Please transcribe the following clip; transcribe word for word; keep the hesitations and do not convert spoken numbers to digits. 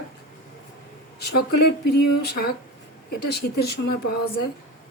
সকলের প্রিয় শাক, এটা শীতের সময় পাওয়া যায়।